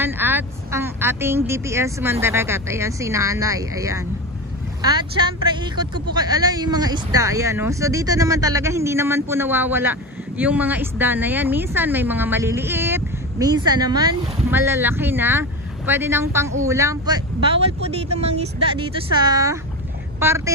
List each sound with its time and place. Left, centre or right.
0.0 s speech: centre